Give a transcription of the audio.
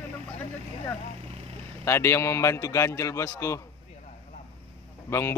Tadi yang membantu ganjel bosku, Bang.